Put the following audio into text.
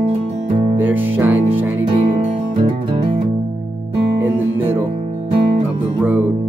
There shined a shiny demon in the middle of the road.